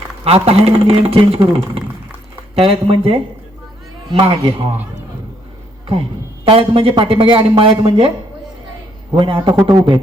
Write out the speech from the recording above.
आता आहे ना नियम चेंज करू. तळ्यात म्हणजे मागे. हा काय, तळ्यात म्हणजे पाठीमागे आणि मळ्यात म्हणजे वहिनी. आता कुठं उभे आहेत?